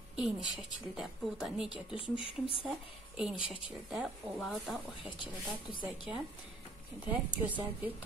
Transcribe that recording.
Eyni şəkildə burada necə düzmüşdümsə, eyni şəkildə onları da o şəkildə düzəcəm və gözəl bir